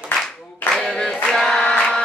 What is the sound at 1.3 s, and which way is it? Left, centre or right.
Choir, centre.